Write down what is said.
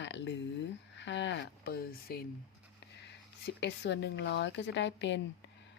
หรือ 5% 11 ส่วน 100 ก็จะได้เป็น